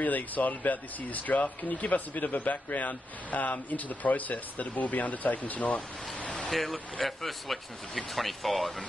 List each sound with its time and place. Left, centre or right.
0.0 s speech: left
6.5 s speech: centre